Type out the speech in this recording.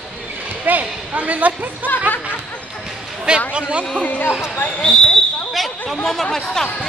Babe, come in like. Babe, come warm up. Babe, come warm up my stuff.